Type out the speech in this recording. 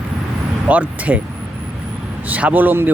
অর্থে স্বাবলম্বী।